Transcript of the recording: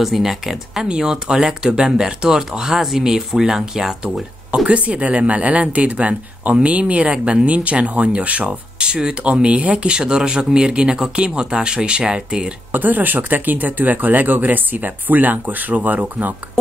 Neked. Emiatt a legtöbb ember tart a házi méh fullánkjától. A közhiedelemmel ellentétben a méhméregben nincsen hangyasav. Sőt, a méhek és a darazsak mérgének a kémhatása is eltér. A darazsak tekinthetőek a legagresszívebb fullánkos rovaroknak.